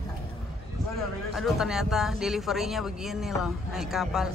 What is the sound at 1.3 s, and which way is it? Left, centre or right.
A man's voice, centre.